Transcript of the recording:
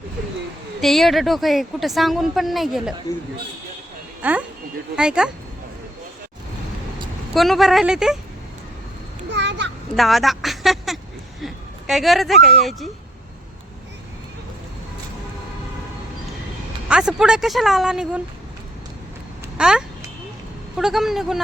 ते येडं डोकं आहे, कुठं सांगून पण नाही गेलं. आ आहे का? कोण उभं राहिले ते? दादा. काय गरज आहे का यायची? असं पुढं कशाला आला निघून? आ, पुढं का निघून?